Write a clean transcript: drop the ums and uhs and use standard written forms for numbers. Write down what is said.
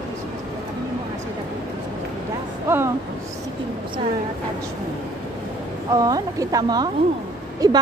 Christmas tree. Alam mo asa dako Christmas tree da. Oh. City mo sa Taj Mall. Oh, nakita mo? Oo. Iba.